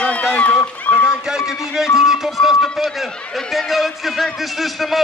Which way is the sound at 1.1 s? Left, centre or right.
Centre.